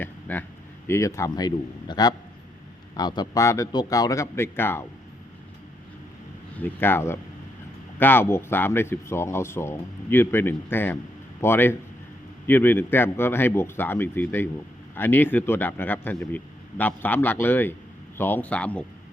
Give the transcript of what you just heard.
นะเดี๋ยวจะทำให้ดูนะครับ เอาถ้าปลาได้ตัวเก่านะครับได้9ได้9ครับ9บวก3ได้12เอา2ยืดไป1แต้ม พอได้ ยืดไป1แต้มก็ให้บวก3อีกทีได้6อันนี้คือตัวดับนะครับ ท่านจะมีดับ3หลักเลย2 3 6